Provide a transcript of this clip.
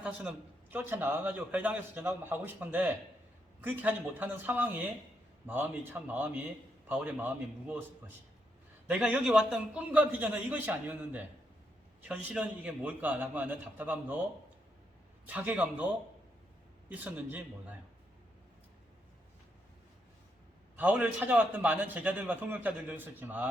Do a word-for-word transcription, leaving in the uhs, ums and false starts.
같아서는 쫓아나가가지고 회당에서 전하고 하고 싶은데 그렇게 하지 못하는 상황이 마음이 참 마음이 바울의 마음이 무거웠을 것이에요. 내가 여기 왔던 꿈과 비전은 이것이 아니었는데 현실은 이게 뭘까라고 하는 답답함도 자괴감도 있었는지 몰라요. 바울을 찾아왔던 많은 제자들과 동역자들도 있었지만.